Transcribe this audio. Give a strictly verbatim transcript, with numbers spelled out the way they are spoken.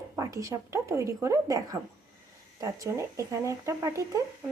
পাটিসাপটা তৈরি করে দেখাবো। তার জন্যে এখানে একটা বাটিতে।